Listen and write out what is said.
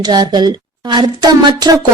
என்றார்கள். அர்த்தமற்ற.